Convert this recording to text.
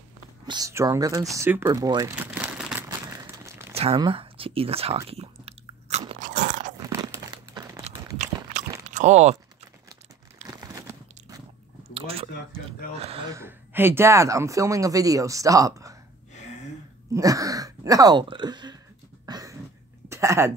I'm stronger than Superboy. Time to eat a Taki. Oh. The White Sox got Dallas Keuchel. Hey, Dad, I'm filming a video. Stop. No. Dad.